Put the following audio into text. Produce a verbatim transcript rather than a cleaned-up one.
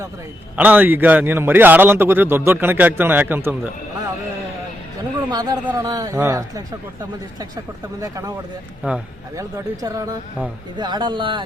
ಹತ್ರ ಐತಿ. ಅಣ್ಣ, ಈಗ ನೀನು ಮರಿ ಆಡಲ್ಲ ಅಂತ ಗೊತ್ತಿದ್ರೆ ದೊಡ್ಡ ದೊಡ್ಡ ಕಣಕ್ಕೆ ಆಗ್ತಾಣ, ಯಾಕಂತಂದು? ಅಣ್ಣ, ಅದು ಜನಗಳು ಮಾತಾಡ್ತಾರಣ್ಣ, ಅಷ್ಟು ಲಕ್ಷ ಕೊಡ್ತಾ ಬಂದೆ, ಇಷ್ಟು ಲಕ್ಷ ಕೊಡ್ತಾ ಬಂದೆ, ಕಣ ಹೊಡೆದೆ. ಹಾಂ ಅವೆಲ್ಲ ದೊಡ್ಡ ವಿಚಾರ ಅಣ್ಣ. ಇದು ಆಡಲ್ಲ.